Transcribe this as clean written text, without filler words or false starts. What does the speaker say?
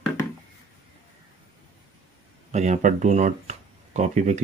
और यहाँ पर do not copy पे।